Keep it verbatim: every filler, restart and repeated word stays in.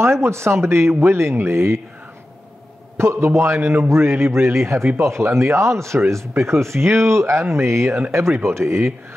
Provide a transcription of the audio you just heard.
Why would somebody willingly put the wine in a really, really heavy bottle? And the answer is because you and me and everybody